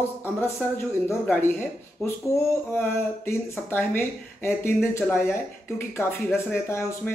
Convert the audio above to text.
अमृतसर जो इंदौर गाड़ी है उसको 3 सप्ताह में 3 दिन चलाया जाए, क्योंकि काफ़ी रश रहता है उसमें।